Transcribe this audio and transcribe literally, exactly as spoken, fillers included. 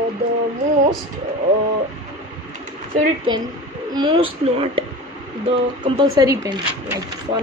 The most uh, favorite pen, most not the compulsory pen, like for.